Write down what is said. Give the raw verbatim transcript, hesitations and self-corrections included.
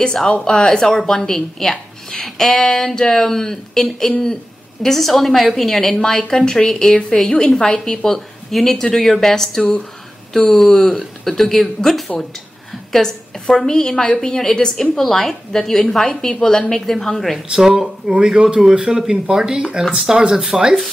Is our uh, is our bonding. Yeah, and um, in in this is only my opinion. In my country, if uh, you invite people, you need to do your best to to to give good food. Because for me, in my opinion, it is impolite that you invite people and make them hungry. So when we go to a Philippine party and it starts at five,